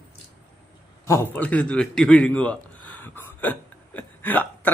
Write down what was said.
അവളിരുന്ന് വെട്ടി വിഴുങ്ങുക. അത്ര.